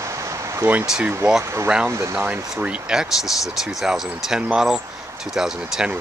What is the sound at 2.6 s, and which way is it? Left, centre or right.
Speech, centre.